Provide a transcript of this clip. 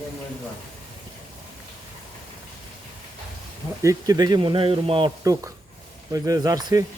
একটি দেখি মনে হয় ওর মা অট্টুক, ওই যে জার্সি।